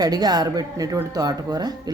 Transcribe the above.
కడిగి ఆరబెట్టినటువంటి తోటకూర.